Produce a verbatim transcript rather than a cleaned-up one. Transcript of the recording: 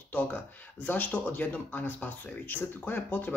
toga. Zašto odjednom Ana Spasojević? Sad, koja je potreba?